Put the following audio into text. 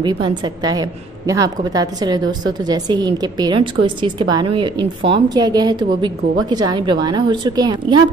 भी बन सकता है। यहाँ आपको बताते चले दोस्तों, तो जैसे ही इनके पेरेंट्स को इस चीज़ के बारे में इन्फॉर्म किया गया है तो वो भी गोवा की जानिब रवाना हो चुके हैं। यहाँ।